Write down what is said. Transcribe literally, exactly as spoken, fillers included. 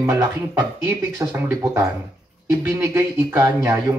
Malaking pag-ibig sa sanglibutan, ibinigay ika niya yung